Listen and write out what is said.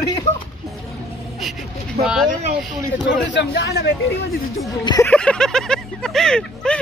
मैं बोल रहा हूँ, तू नहीं छोटे समझा ना बे, तेरी वजह से चुप हो।